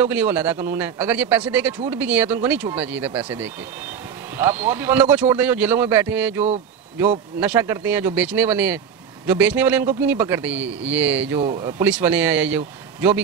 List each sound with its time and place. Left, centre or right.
0.0 s speech: centre
11.3 s speech: centre
11.8 s speech: centre